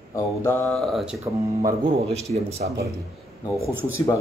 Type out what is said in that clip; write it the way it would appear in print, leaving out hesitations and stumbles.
او دا چې کوم مرګرو غشتي دي، مسافر دي، نو خصوصي.